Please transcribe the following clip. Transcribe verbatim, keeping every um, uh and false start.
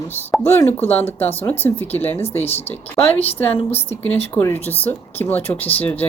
Bu ürünü kullandıktan sonra tüm fikirleriniz değişecek. By Vichy Trend'in bu stick güneş koruyucusu ki buna çok şaşıracaksınız.